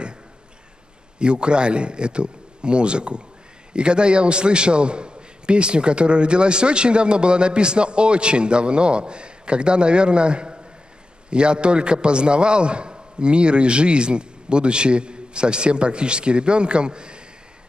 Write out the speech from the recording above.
И украли эту музыку. И когда я услышал песню, которая родилась очень давно, была написана очень давно, когда, наверное, я только познавал мир и жизнь, будучи совсем практически ребенком.